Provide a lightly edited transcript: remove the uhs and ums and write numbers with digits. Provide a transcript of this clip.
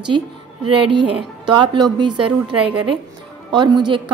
सब्जी रेडी है। तो आप लोग भी ज़रूर ट्राई करें और मुझे।